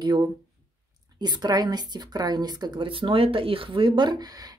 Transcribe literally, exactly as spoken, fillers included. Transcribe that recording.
Из крайности в крайность, как говорится. Но это их выбор.